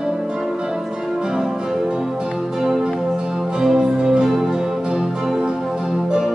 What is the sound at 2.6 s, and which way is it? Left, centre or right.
Music, centre.